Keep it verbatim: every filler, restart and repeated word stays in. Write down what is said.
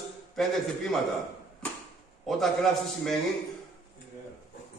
Πέντε χτυπήματα. Όταν κλάψεις τι σημαίνει;